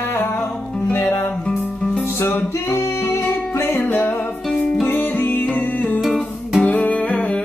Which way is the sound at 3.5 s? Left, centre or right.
Left.